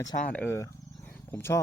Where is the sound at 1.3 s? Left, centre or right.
Left.